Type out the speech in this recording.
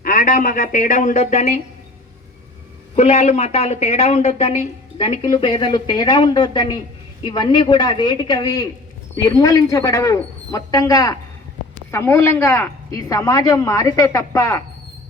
ఆడా మగ తేడా ఉండొద్దని, కులాలు మతాలు తేడా ఉండొద్దని, ధనికులు పేదలు తేడా ఉండొద్దని, ఇవన్నీ కూడా వేటికవి నిర్మూలించబడవు. మొత్తంగా సమూలంగా ఈ సమాజం మారితే తప్ప.